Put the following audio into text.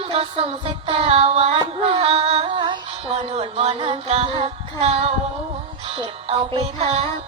ก็ส่งสายตาหวานหวานบ่โดนบ่นานก็ฮักเขา เก็บเอาไปพัก